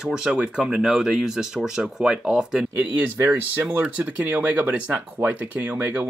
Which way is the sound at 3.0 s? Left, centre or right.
Right.